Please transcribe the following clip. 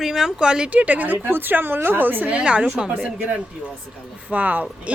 Premium quality, এটা কিন্তু খুচরা মূল্য, হোলসেল নিলে আরো কমবে। গ্যারান্টিও আছে কালার। ওয়াও।